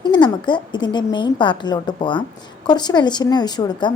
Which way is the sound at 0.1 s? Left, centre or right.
Centre.